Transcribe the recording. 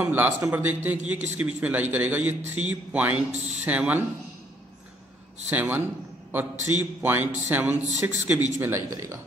हम last number देखते हैं कि ये किसके बीच में लाई करेगा। ये 3.77 और 3.76 के बीच में लाई करेगा।